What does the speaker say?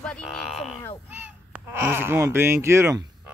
Buddy needs some help. Where's he going, Bean? Get him.